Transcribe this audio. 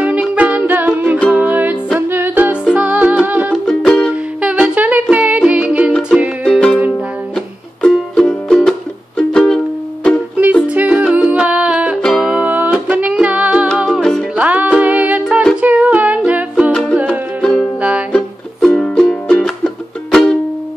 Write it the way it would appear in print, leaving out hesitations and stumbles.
Turning random hearts under the sun, eventually fading into night. These two are opening now as we lie atop two wonderful lights.